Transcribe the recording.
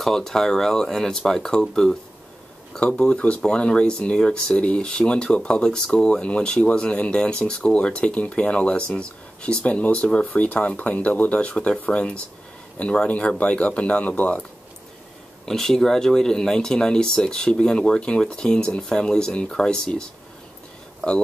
Called Tyrell, and it's by Cobooth. Cobooth was born and raised in New York City. She went to a public school, and when she wasn't in dancing school or taking piano lessons, she spent most of her free time playing double dutch with her friends and riding her bike up and down the block. When she graduated in 1996, she began working with teens and families in crises. A